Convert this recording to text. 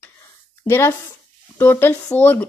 There are total 4